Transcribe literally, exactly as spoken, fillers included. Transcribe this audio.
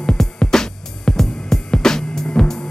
(no speech)